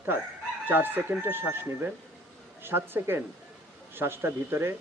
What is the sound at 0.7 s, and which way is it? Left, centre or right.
Speech, right.